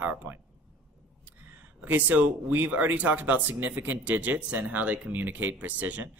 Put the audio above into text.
PowerPoint. Okay, so we've already talked about significant digits and how they communicate precision.